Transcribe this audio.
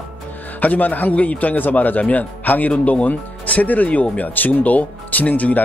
하지만 한국의 입장에서 말하자면 항일운동은 세대를 이어오며 지금도 진행 중이라는.